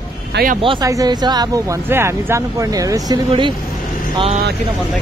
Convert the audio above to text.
अब यहाँ बस आइसकेको छ। अब भन्छ हामी जानुपर्ने हो सिलगढी, किन भन्दा।